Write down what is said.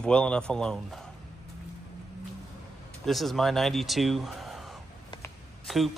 Well enough alone. This is my 92 coupe.